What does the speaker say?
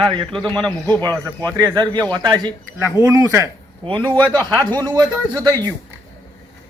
એટલું તો મને મૂકવું પડે છે. 35,000 રૂપિયા હોતા છે. એટલે હોનું છે. હોનું હોય તો હાથ હોનું હોય તો શું થઈ ગયું?